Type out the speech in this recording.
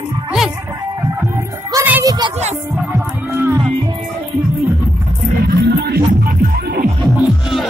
ले। बनाइदी।